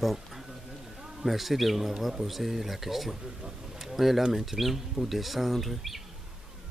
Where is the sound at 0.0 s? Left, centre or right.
Centre.